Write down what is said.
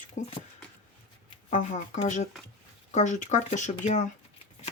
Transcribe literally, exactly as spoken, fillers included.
Ага, каже, кажуть карти, щоб я.